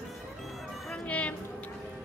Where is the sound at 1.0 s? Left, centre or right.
Left.